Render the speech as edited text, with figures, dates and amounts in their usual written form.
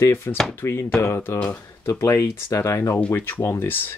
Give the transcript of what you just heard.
difference between the blades, that I know which one is